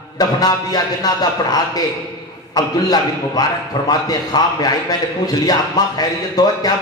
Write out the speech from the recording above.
दफना दिया, जनाजा पढ़ा के। अब्दुल्ला बिन मुबारक फरमाते हैं ख्वाब में आई, मैंने पूछ लिया अम्मा खैरियत तो है, क्या?